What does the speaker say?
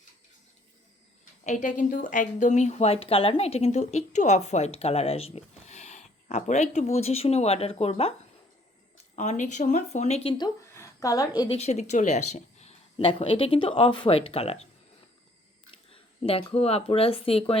এটা কিন্তু একদমই হোয়াইট কালার না, এটা কিন্তু একটু off white colour আসবে। আপুরা একটু বুঝে শুনে অর্ডার করবা, অনেক সময় ফোনে কিন্তু কালার এদিক সেদিক চলে আসে। দেখো এটা কিন্তু off white colour. দেখো আপুরা, সিকোয়েন্স।